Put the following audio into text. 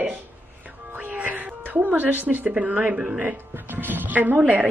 Og ég, Tómas er snyrtipinninn á heimilinu. En málið er að